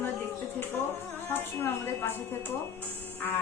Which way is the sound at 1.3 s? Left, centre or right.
Left.